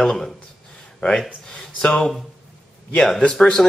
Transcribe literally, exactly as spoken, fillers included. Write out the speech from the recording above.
Element, right? So yeah, this person